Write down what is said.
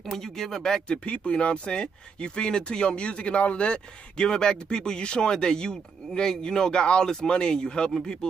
When you giving back to people, you know what I'm saying? You feeding it to your music and all of that. Giving back to people, you showing that you know, got all this money and you helping people.